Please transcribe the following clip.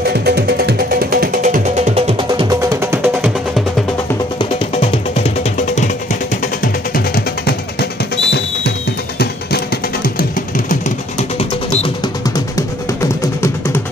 (no speech)